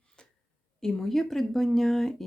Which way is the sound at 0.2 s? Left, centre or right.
Centre.